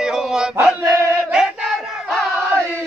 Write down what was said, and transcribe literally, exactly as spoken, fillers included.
भले।